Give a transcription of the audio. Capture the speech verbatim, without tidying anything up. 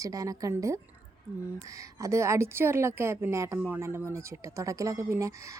ഇടാനൊക്കെ ഉണ്ട്. അത് അടിച്ചു വാരലൊക്കെ പിന്നെ ഏട്ടൻ പോണതിന്റെ മുന്നേ ചിട്ടും. തുടക്കലൊക്കെ പിന്നെ.